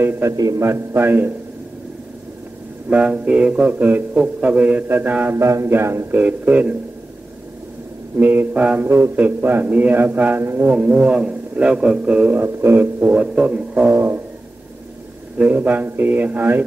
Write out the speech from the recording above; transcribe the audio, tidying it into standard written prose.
ปฏิบัติไป บางทีก็เกิดทุกขเวทนาบางอย่างเกิดขึ้น มีความรู้สึกว่ามีอาการง่วงง่วงแล้วก็เกิดปวดต้นคอ หรือบางทีหาย